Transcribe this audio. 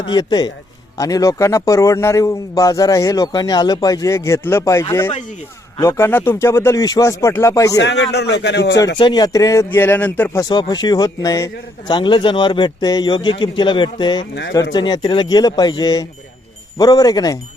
येते आणि लोकांना परवडणारी बाजार आहे. लोकांनी आलं पाहिजे, घेतलं पाहिजे. लोकांना तुमच्याबद्दल विश्वास पटला पाहिजे सांगितलं लोकांना. की चडचण यात्रेत गेल्यानंतर फसवाफसवी होत नाही, चांगलं जनावर भेटते, योग्य किमतीला भेटते. चडचण यात्रेला गेलं पाहिजे, बरोबर आहे की नाही?